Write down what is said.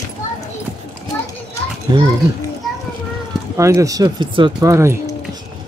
Ajde, šefica, otvaraj.